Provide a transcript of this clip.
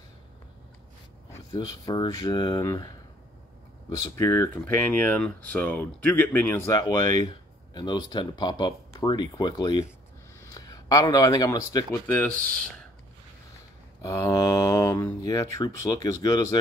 With this version, the Superior Companion. So do get minions that way, and those tend to pop up pretty quickly. I don't know. I think I'm going to stick with this. Yeah, troops look as good as they